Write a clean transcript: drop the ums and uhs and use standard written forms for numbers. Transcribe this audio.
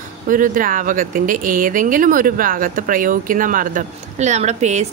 ഒരു ദ്രാവകത്തിന്റെ ഏതെങ്കിലും ഒരു ഭാഗത്ത് പ്രയോഗിക്കുന്ന മർദ്ദം അല്ലെ, നമ്മുടെ പേസ്റ്റ്.